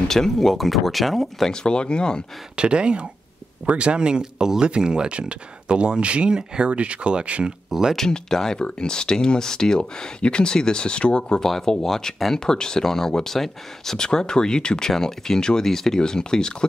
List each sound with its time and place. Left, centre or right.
0.1 s speech: centre
1.5 s speech: centre
2.5 s speech: centre
7.9 s speech: centre